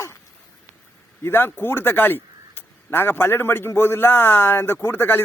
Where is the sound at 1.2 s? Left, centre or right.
Left.